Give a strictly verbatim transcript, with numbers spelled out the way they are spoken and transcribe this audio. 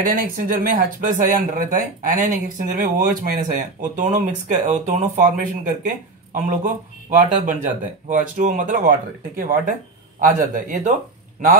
Cationic exchanger में H plus ion रहता है, एनायनिक एक्सचेंजर में O H minus ion, वो दोनों मिक्स कर, वो दोनों फॉर्मेशन करके हम लोग को वाटर बन जाता है। वो H two O मतलब वाटर, ठीक है, वाटर आ जाता है। ये तो।